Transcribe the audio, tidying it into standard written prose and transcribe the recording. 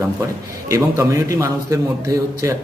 করে এবং কমিউনিটি মানুষদের মধ্যে হচ্ছে।